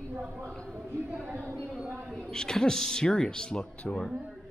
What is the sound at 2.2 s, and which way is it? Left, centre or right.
Speech, centre.